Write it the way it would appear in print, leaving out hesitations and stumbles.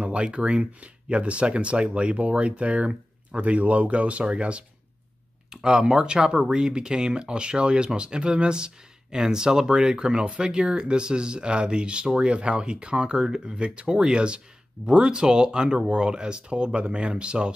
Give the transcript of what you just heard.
The light green. You have the Second Sight label right there, or the logo, sorry guys. Mark Chopper Read became Australia's most infamous and celebrated criminal figure. This is the story of how he conquered Victoria's brutal underworld as told by the man himself.